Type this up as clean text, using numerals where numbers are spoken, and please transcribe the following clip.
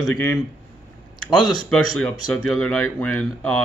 The game, I was especially upset the other night when